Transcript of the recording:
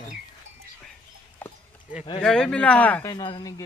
यही मिला है।